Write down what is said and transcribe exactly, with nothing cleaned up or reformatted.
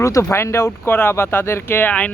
মূলত find out করা বা তাদেরকে আইন।